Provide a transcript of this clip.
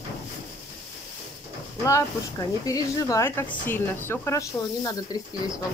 Лапушка, не переживай так сильно, все хорошо, не надо трясти весь.